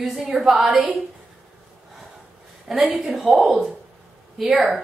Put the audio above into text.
Using your body. And then you can hold here.